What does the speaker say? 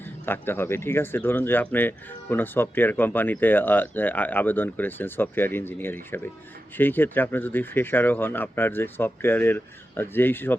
থাকতে হবে, ঠিক আছে? ধরুন যে আপনি কোনো সফটওয়্যার কোম্পানিতে আবেদন করেছেন সফটওয়্যার ইঞ্জিনিয়ার হিসাবে, সেই ক্ষেত্রে আপনি যদি ফ্রেশারও হন, আপনার যে সফটওয়্যারের যেই সব